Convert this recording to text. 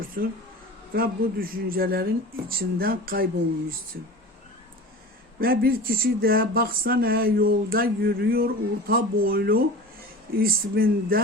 Ve bu düşüncelerin içinden kaybolmuşsun. Ve bir kişi de baksana yolda yürüyor, orta boylu isminde.